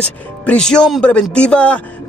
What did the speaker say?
Prisión preventiva.